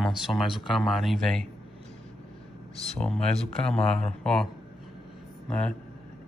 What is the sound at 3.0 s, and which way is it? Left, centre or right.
Speech, centre.